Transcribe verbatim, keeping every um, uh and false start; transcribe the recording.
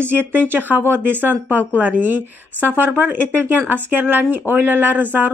Yettinchi havo desant polklarining safarbar etilgan askarlarning oilalari zarur.